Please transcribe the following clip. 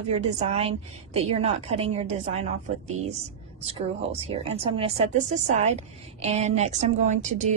Of your design, that you're not cutting your design off with these screw holes here. And so I'm going to set this aside, and next I'm going to do